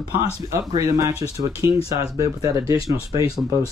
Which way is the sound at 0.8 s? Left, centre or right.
Right.